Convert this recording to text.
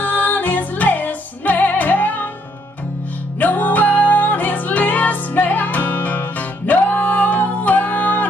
Is listening. No one is listening. No one.